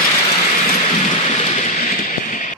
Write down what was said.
(no speech)